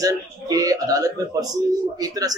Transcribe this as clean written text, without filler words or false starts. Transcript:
कि अदालत में परसों एक तरह से।